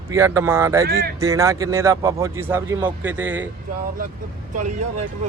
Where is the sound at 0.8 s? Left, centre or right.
Right.